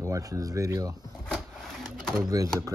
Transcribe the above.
Watching this video, go visit.